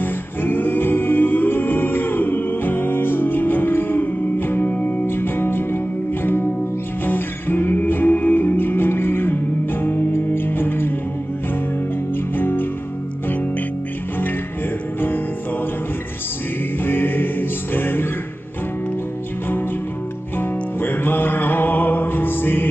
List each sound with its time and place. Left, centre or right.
0.0 s music: left
12.4 s music: left
15.0 s music: left
16.8 s music: left
20.3 s music: left